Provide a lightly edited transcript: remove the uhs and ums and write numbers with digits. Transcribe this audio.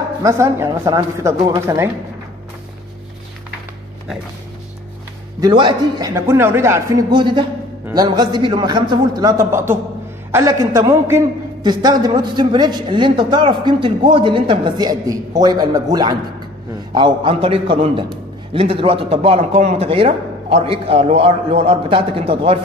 مثلا، يعني مثلا عندي في تجربه مثلا اهي. طيب دلوقتي إحنا كنا already عارفين الجهد ده اللي أنا مغذي بيه اللي هم 5 فولت اللي أنا طبقته. قال لك انت ممكن تستخدم ال Wheatstone bridge اللي انت تعرف قيمة الجهد اللي انت مغذيه قد إيه، هو يبقى المجهول عندك، أو عن طريق القانون ده اللي انت دلوقتي تطبقه على مقاومة متغيرة R X اللي هو R، اللي هو ال R بتاعتك انت هتغير.